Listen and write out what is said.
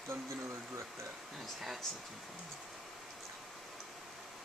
I'm gonna regret that. His hat's not too far.